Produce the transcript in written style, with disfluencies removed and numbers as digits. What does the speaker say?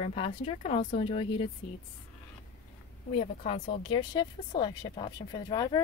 And passenger can also enjoy heated seats. We have a console gear shift with select shift option for the driver.